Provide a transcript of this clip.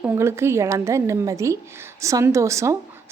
உங்களுக்கு இழந்த நிம்மதி, சந்தோஷம்.